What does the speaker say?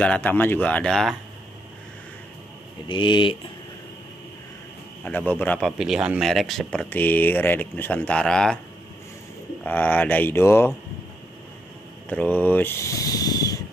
Galatama juga ada. Jadi ada beberapa pilihan merek seperti Relik Nusantara, Daido, terus.